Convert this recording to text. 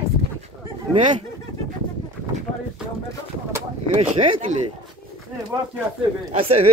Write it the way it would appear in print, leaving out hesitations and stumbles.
Né? Gente, Lê. Sim, vou aqui a cerveja. A cerveja.